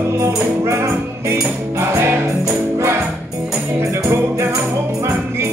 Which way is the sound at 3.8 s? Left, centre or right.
Right.